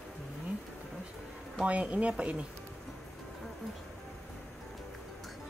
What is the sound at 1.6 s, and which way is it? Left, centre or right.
Speech, right.